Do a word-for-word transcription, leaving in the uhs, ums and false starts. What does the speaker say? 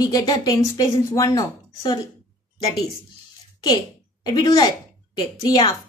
We get the tens place in one now. So that is okay. Let me do that. Okay, three half.